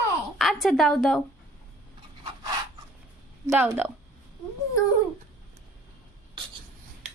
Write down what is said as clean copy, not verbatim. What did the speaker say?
আচ্ছা দাও দাও দাও দাও।